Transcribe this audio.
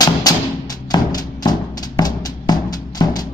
(no speech)